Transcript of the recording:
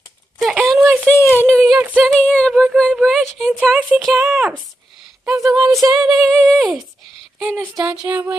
The NYC and New York City and the Brooklyn Bridge and taxi cabs. That's a lot of cities. And the Statue of